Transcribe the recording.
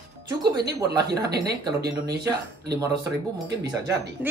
Cukup ini buat lahiran ini, kalau di Indonesia 500.000 mungkin bisa jadi.